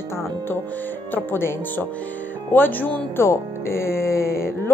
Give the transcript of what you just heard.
Tanto, troppo denso. Ho aggiunto.